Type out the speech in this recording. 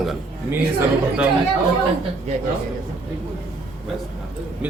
मी सर्वप्रथम.